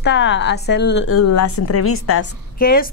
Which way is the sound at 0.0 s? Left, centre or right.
Left.